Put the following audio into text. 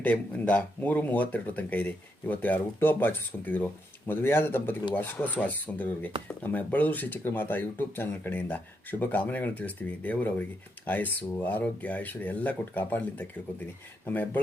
ಗಂಟೆಯಿಂದ 3:32 ತನಕ ಇದೆ. ಇವತ್ತು ಯಾರು ಹುಟ್ಟುಹಬ್ಬ ಆಚರಿಸ್ಕೊಂತಿದ್ರು, ಮದುವೆಯಾದ ದಂಪತಿಗಳು ವಾರ್ಷಿಕೋತ್ಸವ ಆಚರಿಸ್ಕೊಂತಿರೋರಿಗೆ ನಮ್ಮ ಹೆಬ್ಬಳೂರು ಶ್ರೀಚಕ್ರಮಾತಾ ಯೂಟ್ಯೂಬ್ ಚಾನಲ್ ಕಡೆಯಿಂದ ಶುಭ ಕಾಮನೆಗಳನ್ನು ತಿಳಿಸ್ತೀವಿ. ದೇವರು ಅವರಿಗೆ ಆಯಸ್ಸು, ಆರೋಗ್ಯ, ಐಶ್ವರ್ಯ ಎಲ್ಲ ಕೊಟ್ಟು ಕಾಪಾಡಲಿ ಅಂತ ಕೇಳ್ಕೊತೀನಿ. ನಮ್ಮ ಹೆಬ್ಬಳ.